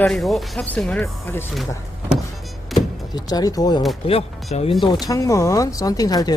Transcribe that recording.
자리로 탑승을 하겠습니다. 뒷자리 도어 열었고요. 자, 윈도우 창문 썬팅 잘 되어.